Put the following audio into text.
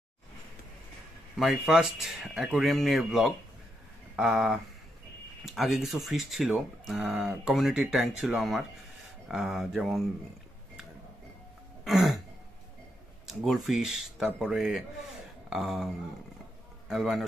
My first aquarium নিয়ে blog. আগে কিছু ফিশ ছিল, কমিউনিটি ট্যাঙ্ক ছিল আমার, যেমন গোল্ডফিশ, তারপরে অ্যালবাইনো।